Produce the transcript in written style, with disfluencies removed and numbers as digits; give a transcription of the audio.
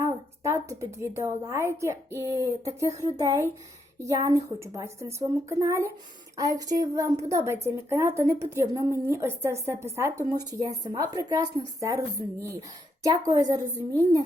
Ставте під відео лайки, і таких людей я не хочу бачити на своєму каналі. А якщо вам подобається мій канал, то не потрібно мені ось це все писати, тому що я сама прекрасно все розумію. Дякую за розуміння.